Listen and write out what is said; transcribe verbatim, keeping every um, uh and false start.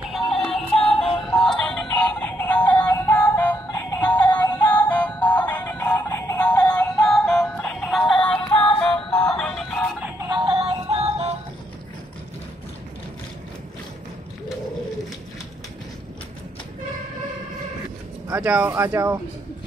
आ जाओ आ जाओ।